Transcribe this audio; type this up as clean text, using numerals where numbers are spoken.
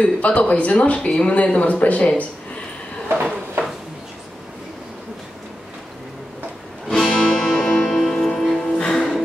Потопайте ножкой, и мы на этом распрощаемся.